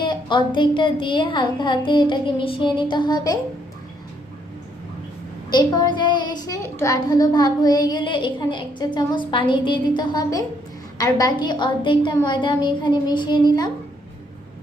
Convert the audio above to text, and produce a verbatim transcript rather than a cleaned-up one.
অর্ধেকটা দিয়ে হালকা হাতে এটাকে মিশিয়ে নিতে হবে। এই পর্যায়ে এসে একটু আঠালো ভাব হয়ে গেলে এখানে এক চা চামচ পানি দিয়ে দিতে হবে। আর বাকি অর্ধেকটা ময়দা আমি এখানে মিশিয়ে নিলাম।